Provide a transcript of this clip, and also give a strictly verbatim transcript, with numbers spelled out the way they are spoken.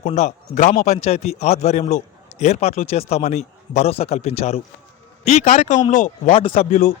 కాకుండా గ్రామ పంచాయతీ ఆధ్వర్యంలో ఏర్పాట్లు చేస్తామని భరోసా కల్పించారు. ఈ కార్యక్రమంలో వార్డు సభ్యులు.